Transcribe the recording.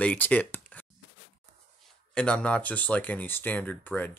They tip. And I'm not just like any standard bred